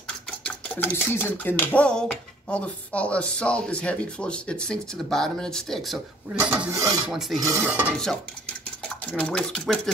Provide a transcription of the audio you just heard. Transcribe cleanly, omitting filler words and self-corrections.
Because you season in the bowl, all the salt is heavy, it flows, it sinks to the bottom and it sticks. So we're going to season the eggs once they hit here. Okay, so we're going to whip this.